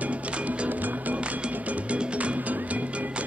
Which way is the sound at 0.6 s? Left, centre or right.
Right.